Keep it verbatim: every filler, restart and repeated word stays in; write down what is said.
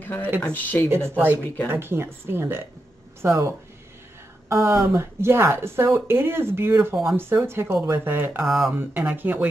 Cut. I'm It's, it's shaving it this like, I weekend. can't stand it. So, um, yeah, so it is beautiful. I'm so tickled with it. Um, and I can't wait.